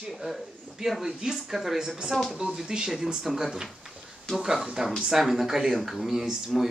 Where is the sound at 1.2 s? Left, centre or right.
Centre.